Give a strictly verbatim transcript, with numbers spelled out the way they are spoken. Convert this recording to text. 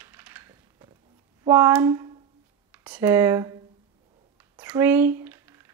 One, two, three.